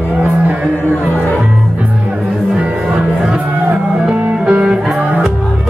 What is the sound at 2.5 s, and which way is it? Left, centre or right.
Music, centre.